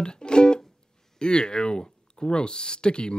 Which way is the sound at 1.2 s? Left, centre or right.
Left.